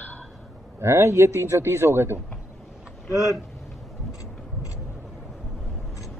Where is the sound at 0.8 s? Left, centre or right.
Right.